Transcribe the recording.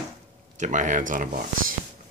get my hands on a box.